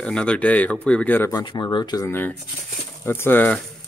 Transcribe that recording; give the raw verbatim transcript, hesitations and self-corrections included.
Another day. Hopefully we get a bunch more roaches in there. Let's uh.